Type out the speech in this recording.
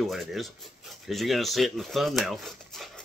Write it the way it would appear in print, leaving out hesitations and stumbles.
What it is, because you're going to see it in the thumbnail.